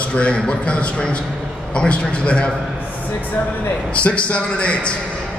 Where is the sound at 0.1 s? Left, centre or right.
Left.